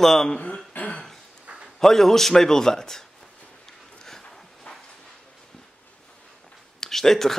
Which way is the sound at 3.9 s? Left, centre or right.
Centre.